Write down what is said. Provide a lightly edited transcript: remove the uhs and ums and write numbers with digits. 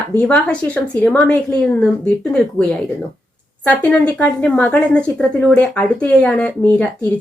വിവാഹശേഷം സിനിമാ മേഖലയിൽ നിന്നും വിട്ടുനിൽക്കുകയായിരുന്നു. സത്യൻ അന്തിക്കാടിന്റെ മകൾ എന്ന ചിത്രത്തിലൂടെ അടുത്തിടെയാണ് മീര.